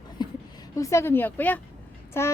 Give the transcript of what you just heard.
흑사금이었고요. 자,